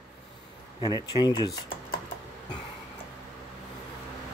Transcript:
And it changes.